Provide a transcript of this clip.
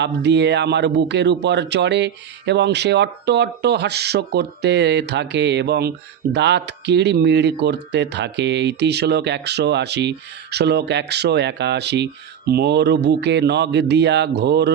দিয়ে আমার বুকের উপর চড়ে এবং সে অট্ট অট্ট হাস্য করতে থাকে এবং দাঁত কিড়মিড় করতে থাকে। ইতি শ্লোক 180। শ্লোক 181। মোর বুকে নখ দিয়া ঘোর।